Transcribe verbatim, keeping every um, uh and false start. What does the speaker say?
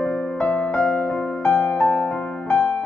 (no speech)